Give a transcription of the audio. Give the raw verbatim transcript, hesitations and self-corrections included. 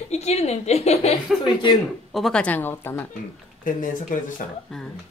いけるねんて。それいけんの？おバカちゃんがおったな。うん。天然炸裂したな。うん。